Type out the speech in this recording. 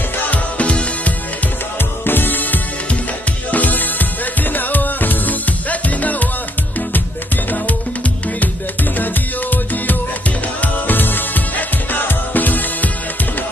Bettina oh, Bettina oh, Bettina oh, Bettina Gio Gio.